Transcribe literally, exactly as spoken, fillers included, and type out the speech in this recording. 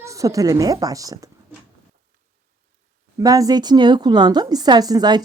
Sotelemeye başladım. Ben zeytinyağı kullandım. İsterseniz.